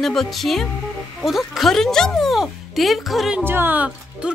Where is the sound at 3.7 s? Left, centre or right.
Right.